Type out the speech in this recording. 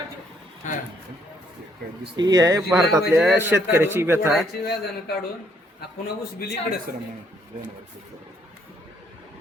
हा. ही आहे भारतातल्या शेतकऱ्याची व्यथा. तोडायची व्याजानं काढून पुन्हा ऊस बिल इकडं. 2 वर्ष.